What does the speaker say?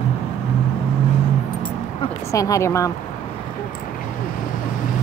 Saying hi to your mom.